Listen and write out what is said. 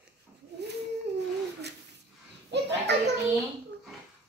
Itu Lagi ini.